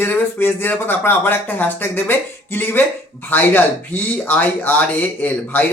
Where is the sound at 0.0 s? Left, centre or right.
Left.